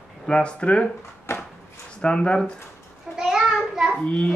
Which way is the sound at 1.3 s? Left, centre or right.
Left.